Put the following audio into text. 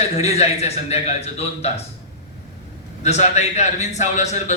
घरी जायचंय संध्याकाळचं 2 तास. जसं आता इथे अरविंद सावला सर.